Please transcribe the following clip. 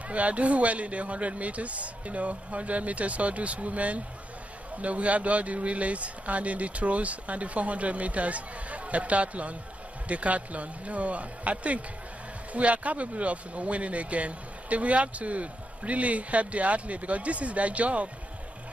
We are doing well in the 100 meters, 100 meters hurdles women. We have all the relays and in the throws and the 400 meters heptathlon, decathlon. I think we are capable of winning again. We have to really help the athlete because this is their job.